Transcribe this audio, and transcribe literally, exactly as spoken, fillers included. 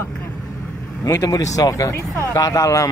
Muita muriçoca. Muriçoca. Por causa da lama.